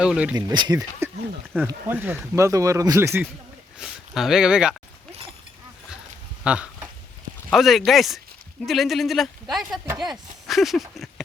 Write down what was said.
ಬಲ್ತು ಬರೋದಿಲ್ಲ. ಹಾಂ, ಬೇಗ ಬೇಗ. ಹಾಂ, ಹೌದಾ ಗೈಸ್? ಇಂಚಿಲ್ಲ ಇಂಚಿಲ್ಲ ಇಂಚಿಲ್ಲ. ಗಾಯ್ಸ್ ಅತ್ತ ಗ್ಯಾಸ್.